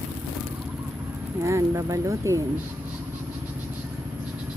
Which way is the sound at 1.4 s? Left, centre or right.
Right.